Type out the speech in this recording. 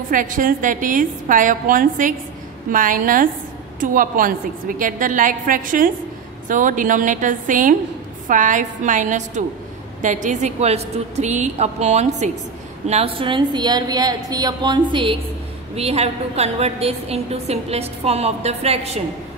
Fractions, that is 5 upon 6 minus 2 upon 6. We get the like fractions, so denominator same, 5 minus 2, that is equals to 3 upon 6. Now students, here we have 3 upon 6. We have to convert this into simplest form of the fraction.